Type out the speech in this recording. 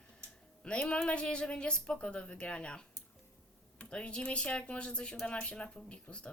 No i mam nadzieję, że będzie spoko do wygrania. To widzimy się, jak może coś uda nam się na publiku zdobyć.